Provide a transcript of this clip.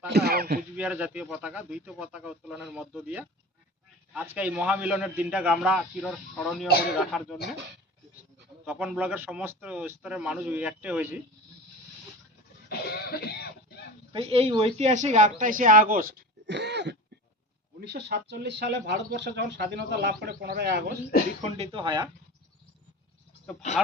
পতাকা এবং কুচবিহারের জাতীয় পতাকা, দ্বৈত পতাকা উত্তোলনের মধ্য দিয়ে আজকে এই মহামিলনের দিনটাকে আমরা চিরস্মরণীয় করে রাখার জন্য তপন ব্লকের সমস্ত স্তরের মানুষ একটে হয়েছি। তো এই ঐতিহাসিক 28শে আগস্ট 1947 সালে ভারতবর্ষ যখন স্বাধীনতা লাভ করে 15ই আগস্ট দ্বিখণ্ডিত হয়, তো।